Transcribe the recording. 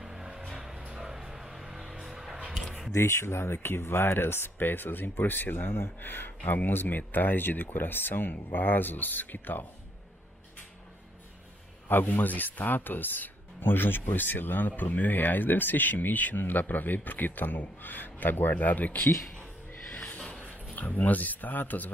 Deste lado aqui várias peças em porcelana, alguns metais de decoração, vasos, que tal? Algumas estátuas, conjunto de porcelana por R$1.000, deve ser Schmidt, não dá pra ver porque tá guardado aqui. Algumas estátuas.